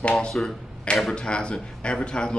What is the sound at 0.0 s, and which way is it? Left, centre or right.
Speech, centre.